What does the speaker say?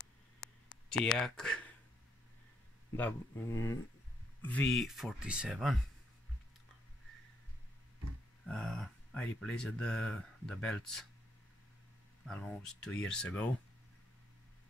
TEAC V47. I replaced the belts almost 2 years ago.